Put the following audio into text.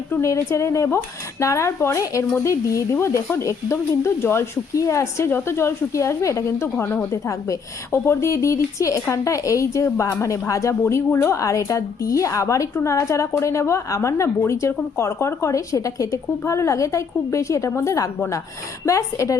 একটু নেড়ে চেড়ে নেব। নাড়ার পরে এর মধ্যে দিয়ে দিব, দেখুন একদম কিন্তু জল শুকিয়ে আসছে। যত জল শুকিয়ে আসবে এটা কিন্তু ঘন হতে থাকবে। ওপর দিয়ে দিয়ে দিচ্ছি এখানটা এই যে মানে ভাজা বড়িগুলো, আর এটা দিয়ে আবার একটু নাড়াচাড়া করে নেব। আমার না বড়ি যেরকম কড়কড় করে সেটা খেতে খুব ভালো লাগে, তাই খুব বেশি এটার মধ্যে রাখবো না। ব্যাস এটা।